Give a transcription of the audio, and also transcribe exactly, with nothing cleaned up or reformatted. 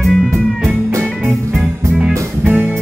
(no speech)